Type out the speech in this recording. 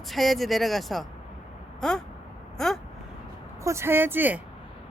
자야지 내려가서. 어? 어? 코 자야지.